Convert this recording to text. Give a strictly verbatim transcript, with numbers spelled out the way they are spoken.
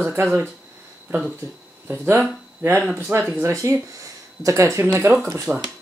Заказывать продукты. То есть, да, реально присылают их из России. Вот такая фирменная коробка пришла.